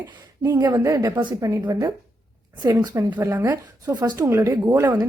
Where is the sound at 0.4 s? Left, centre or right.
Right.